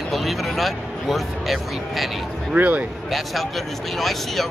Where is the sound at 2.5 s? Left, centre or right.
Right.